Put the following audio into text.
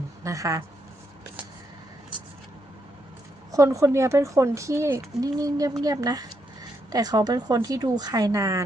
นะคะ คนคนนี้เป็นคนที่นิ่งๆเงียบๆนะ แต่เขาเป็นคนที่ดูใครนาน